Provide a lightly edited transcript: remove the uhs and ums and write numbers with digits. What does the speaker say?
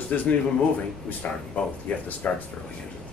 Isn't even moving. We start them both. You have to start Stirling engines.